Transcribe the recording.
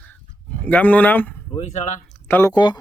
ગામનું નામ? રોહિશાળા. તાલુકો?